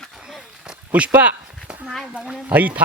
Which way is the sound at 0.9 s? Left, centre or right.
Right.